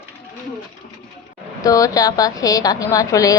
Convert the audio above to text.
তো চা পা খেয়ে কাকিমা চলে।